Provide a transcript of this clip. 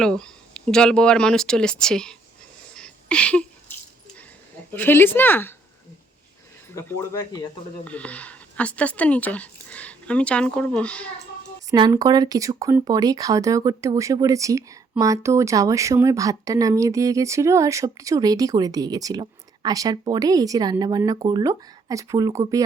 জল বওয়ার মানুষ চলে এসছে। ফেলিস না, পড়বে কি এতটা জল দিলে? আস্তে আস্তে নিয়ে চল, আমি চান করব। স্নান করার কিছুক্ষণ পরেই খাওয়া দাওয়া করতে বসে পড়েছি। মা তো যাওয়ার সময় ভাতটা নামিয়ে দিয়ে গেছিলো আর সব কিছু রেডি করে দিয়ে গেছিলো। আসার পরে এই যে রান্নাবান্না করলো, আজ ফুলকপি।